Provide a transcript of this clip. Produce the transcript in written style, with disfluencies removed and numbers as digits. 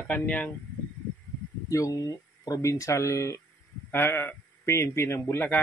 Malacañang, yung provincial PNP ng Bulacan.